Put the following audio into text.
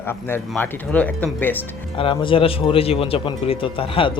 আপনার মাটিটা হলো একদম বেস্ট। আর আমরা যারা শহরে জীবনযাপন করি তো তারা।